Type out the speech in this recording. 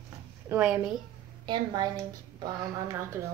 Lammy. And my name's Bomb. I'm not gonna